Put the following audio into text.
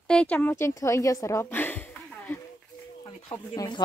ទេចាំមកជើងក្រោយយកសរុប ឲ្យវាធំជាងនឹង។